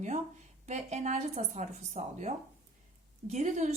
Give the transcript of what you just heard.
Ve enerji tasarrufu sağlıyor. Geri dönüş.